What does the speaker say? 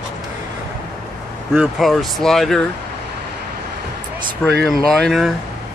Rear power slider, spray and liner.